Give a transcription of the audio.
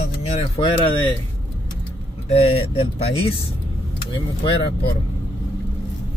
Señores, fuera del país. Estuvimos fuera por